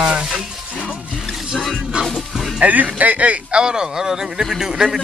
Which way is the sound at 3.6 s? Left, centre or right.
Centre.